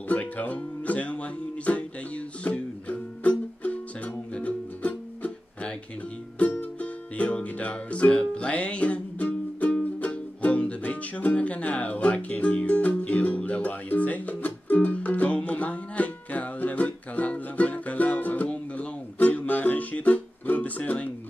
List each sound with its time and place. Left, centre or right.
0.1 s music: left